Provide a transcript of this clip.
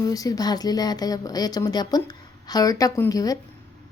व्यवस्थित भाजलेलं आहे. आता याच्यामध्ये आपण हळद टाकून घेऊयात.